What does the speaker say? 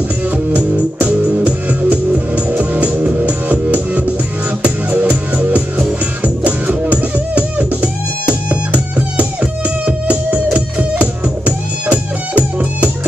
(no speech)